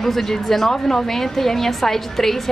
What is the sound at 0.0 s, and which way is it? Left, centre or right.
A woman's voice, centre.